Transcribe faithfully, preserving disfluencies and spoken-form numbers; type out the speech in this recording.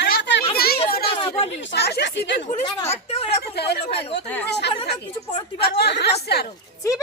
পাশে civic police থাকতেও এরকম করলো কেন? ওখানে তো কিছু প্রতিবাদ করতে পারতো।